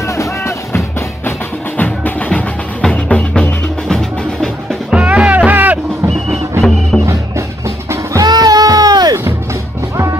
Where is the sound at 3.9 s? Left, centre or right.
Centre.